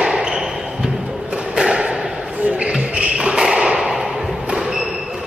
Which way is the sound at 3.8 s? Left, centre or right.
Centre.